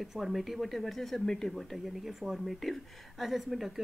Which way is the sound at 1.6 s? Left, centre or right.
Centre.